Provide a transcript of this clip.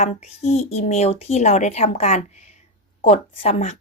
ามที่อีเมลที่เราได้ทำการ กดสมัคร